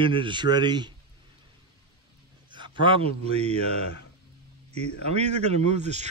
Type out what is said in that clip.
Unit is ready. Probably, I'm either going to move this